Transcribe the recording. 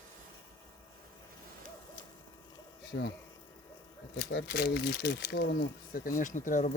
Все. А тепер треба відійти в сторону. Це, звісно, треба робити.